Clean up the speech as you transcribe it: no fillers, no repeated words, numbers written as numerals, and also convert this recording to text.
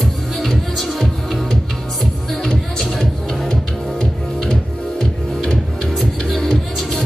Supernatural, supernatural, supernatural.